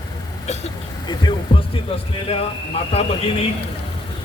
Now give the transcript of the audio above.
इथे उपस्थित असलेल्या माता भगिनी.